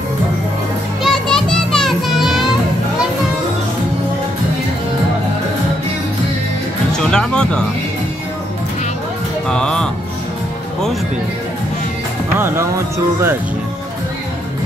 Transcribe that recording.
شو لعبة ده؟ خوش بي. لا هو تشوفاجي.